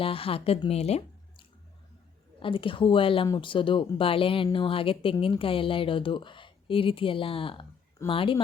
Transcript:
ಹಾಕಿದ್ಮೇಲೆ ಅದಕ್ಕೆ ಹೂವು ಎಲ್ಲ ಮುಡಿಸೋದು, ಬಾಳೆಹಣ್ಣು ಹಾಗೆ ತೆಂಗಿನಕಾಯಿ ಎಲ್ಲ ಇಡೋದು, ಈ ರೀತಿ ಎಲ್ಲ ಮಾಡಿ.